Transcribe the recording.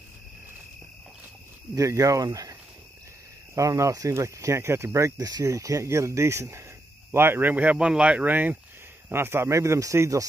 Get going. I don't know, it seems like you can't catch a break this year. You can't get a decent light rain. We had one light rain, and I thought maybe them seeds will